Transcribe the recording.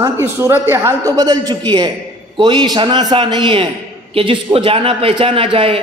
वहाँ की सूरत हाल तो बदल चुकी है, कोई शनासा नहीं है कि जिसको जाना पहचाना जाए।